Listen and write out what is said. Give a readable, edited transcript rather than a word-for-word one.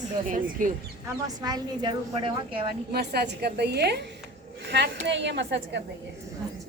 Thank you. આમાં સ્માઇલની જરૂર પડે હો કહેવાની. મસાજ કરી દઈએ હાથને, અહીંયા મસાજ કરી દઈએ.